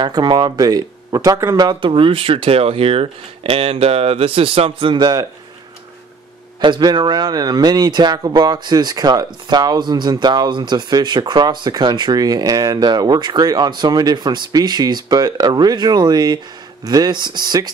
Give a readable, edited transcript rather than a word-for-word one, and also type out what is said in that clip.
Yakima Bait. We're talking about the Roostertail here, and this is something that has been around in many tackle boxes, caught thousands and thousands of fish across the country, and works great on so many different species. But originally, this